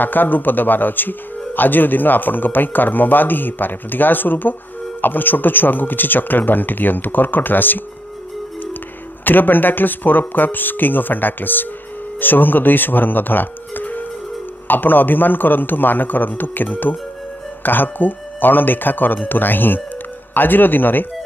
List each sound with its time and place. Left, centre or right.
0.0 s speech: left
9.2 s speech: left